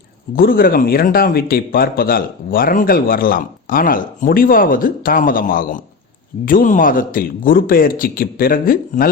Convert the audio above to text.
குரு கிரகம் இரண்டாம் வீட்டை பார்ப்பதால் வரன்கள் வரலாம். ஆனால் முடிவாவது தாமதமாகும். ஜூன் மாதத்தில் குரு பெயர்ச்சிக்கு பிறகு நல்ல